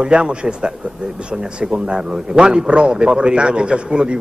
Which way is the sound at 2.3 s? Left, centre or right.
Right.